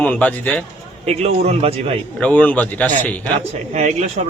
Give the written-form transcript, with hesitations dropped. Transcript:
কেমন বাজি দেয়? এগুলো উড়ন বাজি ভাই। এটা উড়ন বাজি, রাজশাহী। হ্যাঁ, রাজশাহী। হ্যাঁ, এগুলো সব।